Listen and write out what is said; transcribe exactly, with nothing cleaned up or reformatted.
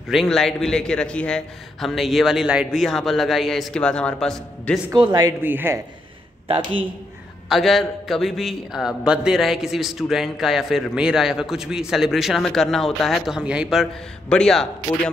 Ring light भी लेके रखी है हमने, ये वाली लाइट भी यहाँ पर लगाई है। इसके बाद हमारे पास डिस्को लाइट भी है, ताकि अगर कभी भी बर्थडे रहे किसी भी स्टूडेंट का या फिर मेरा या फिर कुछ भी सेलिब्रेशन हमें करना होता है तो हम यहीं पर बढ़िया पोडियम।